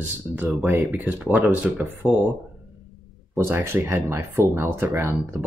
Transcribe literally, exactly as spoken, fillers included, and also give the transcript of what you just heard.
The way, because what I was doing before was I actually had my full mouth around the